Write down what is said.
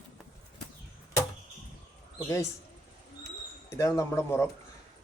അപ്പോൾ ഗൈസ്, ഇതാണ് നമ്മുടെ മുറം.